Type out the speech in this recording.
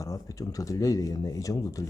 바로 앞에 좀 더 들려야 되겠네. 이 정도 들려.